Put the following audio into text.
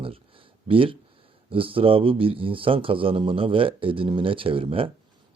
1. Istırabı bir insan kazanımına ve edinimine çevirme.